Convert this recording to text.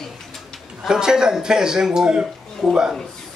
Ndizothetha ndipheze ngoku kuba.